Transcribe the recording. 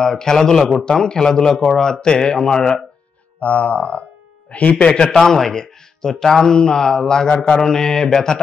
খেলাধুলা করতাম। খেলাধুলা করাতে আমার হিপে একটা টান লাগে। তো টান লাগার কারণে ব্যথাটা।